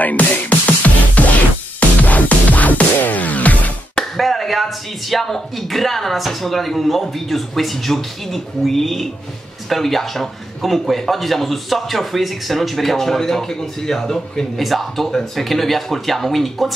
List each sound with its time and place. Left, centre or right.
0.0 s music: left
4.2 s speech: centre